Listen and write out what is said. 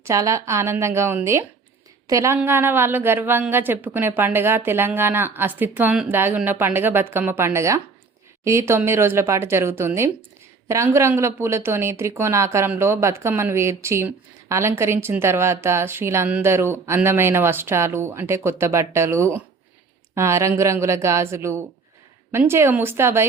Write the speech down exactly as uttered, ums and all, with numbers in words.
చాలా ఆనందంగా ఉంది. తెలంగాణ వాళ్ళు గర్వంగా చెప్పుకునే పండుగ, తెలంగాణ అస్తిత్వం దాగి ఉన్న పండుగ బతుకమ్మ పండుగ. ఇది తొమ్మిది రోజుల పాటు జరుగుతుంది. రంగురంగుల పూలతోని త్రికోణ ఆకారంలో బతుకమ్మను పేర్చి అలంకరించిన తర్వాత స్త్రీలందరూ అందమైన వస్త్రాలు, అంటే కొత్త బట్టలు, రంగురంగుల గాజులు, మంచిగా ముస్తాబై.